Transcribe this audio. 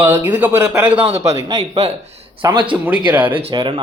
இதுக்கு பிறகு தான் வந்து பார்த்திங்கன்னா இப்போ சமைச்சு முடிக்கிறாரு சேரன்.